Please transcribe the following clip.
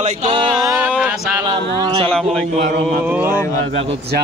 Assalamualaikum. Assalamualaikum warahmatullahi wabarakatuh.